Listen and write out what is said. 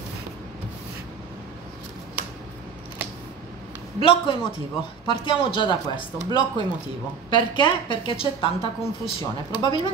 Blocco emotivo, partiamo già da questo, blocco emotivo. Perché? Perché c'è tanta confusione. Probabilmente.